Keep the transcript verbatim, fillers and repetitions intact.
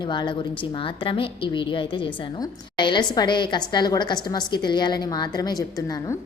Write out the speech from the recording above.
వాళ్ళ గురించి మాత్రమే ఈ వీడియో అయితే చేశాను. టైలర్స్ పడే కష్టాలు కూడా కస్టమర్స్కి తెలియాలని మాత్రమే చెప్తున్నాను.